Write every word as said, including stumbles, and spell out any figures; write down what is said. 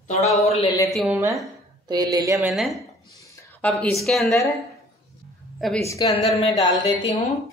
थोड़ा और ले लेती हूँ मैं। तो ये ले लिया मैंने। अब इसके अंदर अब इसके अंदर मैं डाल देती हूँ।